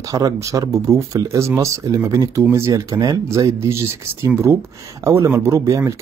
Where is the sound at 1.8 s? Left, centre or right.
Right.